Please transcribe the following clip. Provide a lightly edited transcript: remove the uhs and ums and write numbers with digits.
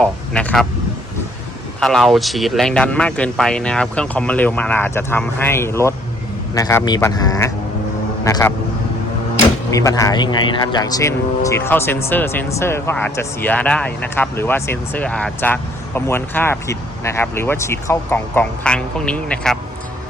นะครับ ถ้าเราฉีดแรงดันมากเกินไปนะครับ เครื่อง common rail มันอาจจะทำให้รถ นะครับมีปัญหา นะครับ มีปัญหายังไงนะครับ อย่างเช่น ฉีดเข้าเซ็นเซอร์เซ็นเซอร์ก็อาจจะเสียได้นะครับ หรือว่าเซ็นเซอร์อาจจะประมวลค่าผิดนะครับ หรือว่าฉีดเข้ากล่องกล่องพังพวกนี้นะครับ